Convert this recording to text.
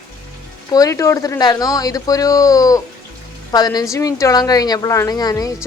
കോരിയിട്ട് കൊടുത്തിട്ടുണ്ടായിരുന്നു. ഇതിപ്പോൾ ഒരു 15 മിനിറ്റോളം കഴിഞ്ഞപ്പോഴാണ് ഞാൻ.